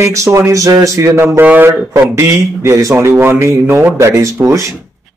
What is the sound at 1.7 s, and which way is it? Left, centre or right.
Speech, right.